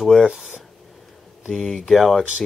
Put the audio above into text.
With the Galaxy.